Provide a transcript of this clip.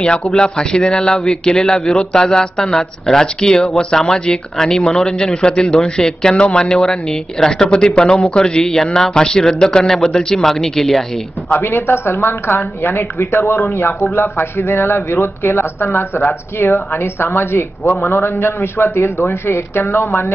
याकूबला फाशी देण्याला केलेला विरोध ताजा असतानाच राजकीय व सामाजिक आणि मनोरंजन विश्वातील 291 मान्यवरांनी राष्ट्रपती प्रणव मुखर्जी यांना फाशी रद्द करण्याबद्दलची मागणी केली आहे. अभिनेता सलमान खान याने ट्विटरवरून याकूबला फाशी देण्याला विरोध केला असतानाच राजकीय आणि सामाजिक व मनोरंजन विश्वातील 291.